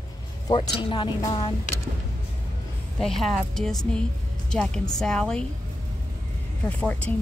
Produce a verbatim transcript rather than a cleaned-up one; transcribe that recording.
fourteen ninety-nine. They have Disney Jack and Sally for fourteen.